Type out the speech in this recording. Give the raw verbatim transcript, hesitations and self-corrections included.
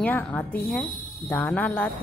आती हैं, दाना लाती।